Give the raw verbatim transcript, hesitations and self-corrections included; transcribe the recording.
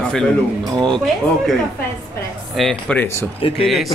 Café lungo. Ok. Questo è il caffè espresso. Espresso, que es.